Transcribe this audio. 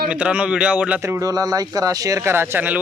मित्रांनो, व्हिडिओ आवडला तर व्हिडिओला लाईक करा, शेअर करा, चॅनल.